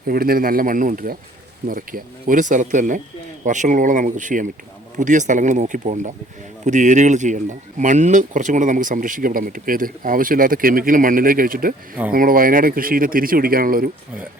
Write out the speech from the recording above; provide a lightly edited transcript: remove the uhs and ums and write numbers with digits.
എവിടെ നിന്നും നല്ല മണ്ണ് കൊണ്ടുവരിക, നിറയ്ക്കുക. ഒരു സ്ഥലത്ത് തന്നെ വർഷങ്ങളോളം നമുക്ക് കൃഷി ചെയ്യാൻ പറ്റും. പുതിയ സ്ഥലങ്ങൾ നോക്കി പോകണ്ട, പുതിയ ഏരിയകൾ ചെയ്യണ്ട. മണ്ണ് കുറച്ചും കൂടെ നമുക്ക് സംരക്ഷിക്കപ്പെടാൻ പറ്റും. ഏത് ആവശ്യമില്ലാത്ത കെമിക്കൽ മണ്ണിലേക്ക് കഴിച്ചിട്ട് നമ്മുടെ വയനാടൻ കൃഷിയെ തിരിച്ചു പിടിക്കാനുള്ളൊരു.